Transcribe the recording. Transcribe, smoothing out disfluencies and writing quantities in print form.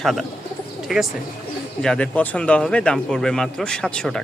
সাদা, ঠিক আছে? যাদের পছন্দ হবে দাম পড়বে মাত্র 700 টাকা।